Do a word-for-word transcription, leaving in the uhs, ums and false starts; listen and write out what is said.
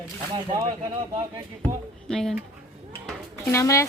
ఇదిగోండి. ఈ నెంబర్.